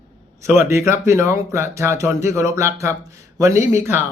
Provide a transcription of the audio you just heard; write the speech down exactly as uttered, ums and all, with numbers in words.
สวัสดีครับพี่น้องประชาชนที่เคารพรักครับ วันนี้มีข่าว